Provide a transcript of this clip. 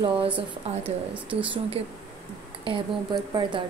Flaws of others, दूसरों के ऐबों पर पर्दा।